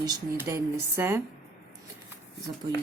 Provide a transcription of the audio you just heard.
Сьогоднішній день несе Запоріжжя.